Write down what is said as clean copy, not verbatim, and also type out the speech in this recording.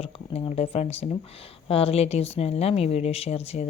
നിങ്ങളുടെ ഫ്രണ്ട്സിനും റിലേറ്റീവ്സിനും എല്ലാം ഈ വീഡിയോ ഷെയർ ചെയ്ത്.